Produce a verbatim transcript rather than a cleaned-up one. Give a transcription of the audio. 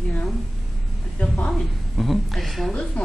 You know, I feel fine. Mm-hmm. I just want to lose more.